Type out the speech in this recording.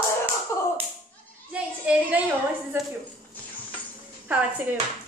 Gente, ele ganhou esse desafio. Fala que você ganhou.